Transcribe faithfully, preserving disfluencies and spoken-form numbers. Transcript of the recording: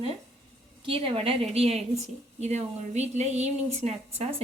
கீரை வடை ரெடி ஆயிடுச்சு. இதை உங்கள் வீட்டில் ஈவினிங் ஸ்நாக்ஸாக.